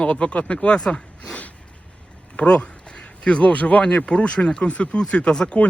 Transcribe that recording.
Адвокат Неклеса про ті зловживання і порушення Конституції та законів.